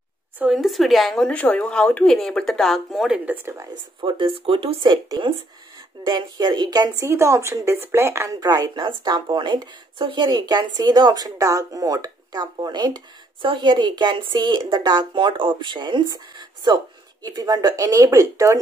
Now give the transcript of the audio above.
So in this video, I am going to show you how to enable the dark mode in this device. For this, go to settings. Then here you can see the option display and brightness, tap on it. So here you can see the option dark mode, tap on it. So here you can see the dark mode options. So if you want to enable, turn